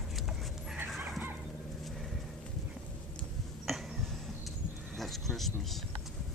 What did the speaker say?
That's Christmas.